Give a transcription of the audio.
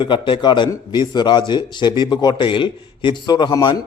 Kattekkadan, V Siraj, Shebeeb Kottayil, Hifsur Rahman,